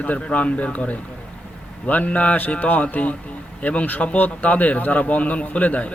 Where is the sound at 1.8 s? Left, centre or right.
Left.